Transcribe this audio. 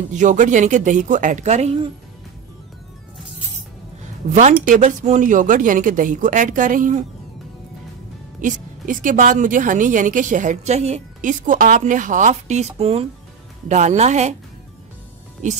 Yogurt यानी कि दही को ऐड कर रही हूँ। 1 table spoon yogurt यानी कि दही को ऐड कर रही हूँ। इसके बाद मुझे हनी यानी कि शहद चाहिए। इसको आपने हाफ टी स्पून डालना है।